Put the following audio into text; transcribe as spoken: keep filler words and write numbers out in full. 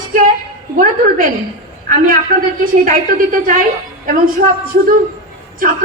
গড়ে তুলবেন। আমি আপনাদেরকে সেই দায়িত্ব দিতে চাই এবং সব শুধু ছাত্র।